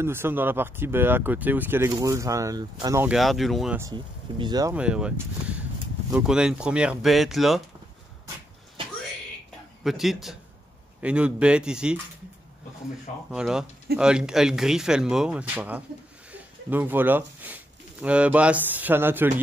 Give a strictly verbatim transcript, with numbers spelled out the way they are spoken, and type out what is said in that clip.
Nous sommes dans la partie ben, à côté où il y a les gros, enfin, un hangar du long ainsi. C'est bizarre mais ouais. Donc on a une première bête là. Petite. Et une autre bête ici. Pas trop méchant. Voilà. Elle, elle griffe, elle mord, mais c'est pas grave. Donc voilà. Euh, bah, c'est un atelier.